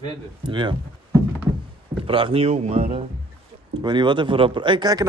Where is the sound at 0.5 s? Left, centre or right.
Centre.